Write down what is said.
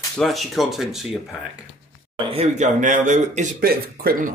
So that's your contents of your pack. Right, here we go. Now there is a bit of equipment.